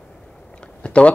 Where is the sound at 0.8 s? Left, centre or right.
Centre.